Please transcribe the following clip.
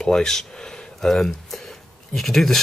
place. You can do the